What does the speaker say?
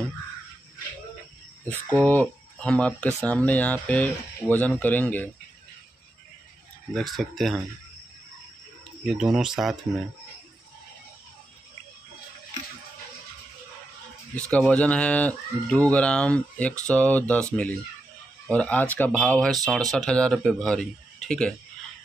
इसको हम आपके सामने यहाँ पे वज़न करेंगे, देख सकते हैं ये दोनों साथ में। इसका वज़न है 2 ग्राम 110 मिली और आज का भाव है 67,000 रुपये भरी, ठीक है।